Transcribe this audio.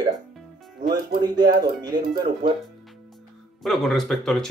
No es buena idea dormir en un aeropuerto. Bueno, con respecto a los